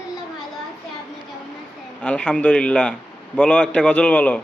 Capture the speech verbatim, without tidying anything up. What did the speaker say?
ভালো আছি, আপনি কেমন আছেন? আলহামদুলিল্লাহ। বলো, একটা গজল বলো।